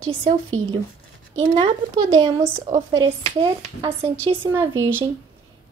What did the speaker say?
De seu Filho, e nada podemos oferecer à Santíssima Virgem.